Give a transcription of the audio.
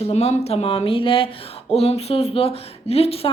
Açılımım tamamıyla olumsuzdu. Lütfen.